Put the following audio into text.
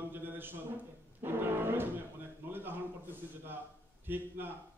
Generation ইন্টারনেটের মাধ্যমে অনেক নলেজ আহরণ করতেছে, যেটা ঠিক না।